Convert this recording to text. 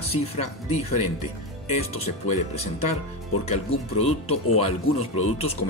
Cifra diferente. Esto se puede presentar porque algún producto o algunos productos